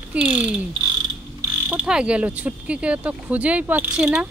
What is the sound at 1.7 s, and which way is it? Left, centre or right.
Speech, centre.